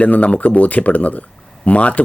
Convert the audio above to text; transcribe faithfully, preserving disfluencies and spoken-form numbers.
നമുക്ക് ബോധ്യപ്പെടുന്നത്. മാത്തു.